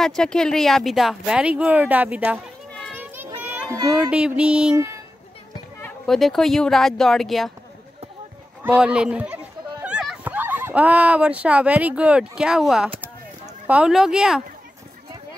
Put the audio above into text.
अच्छा खेल रही है Abida, very good Abida, good evening. वो देखो युवराज दौड़ गया बॉल लेने। वाह वर्षा, वेरी गुड। क्या हुआ, फाउल हो गया?